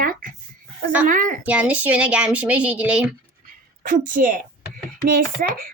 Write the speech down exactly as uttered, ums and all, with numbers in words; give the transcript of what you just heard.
O zaman Yanlış yöne gelmişim, özür dileyim. Cookie. Neyse.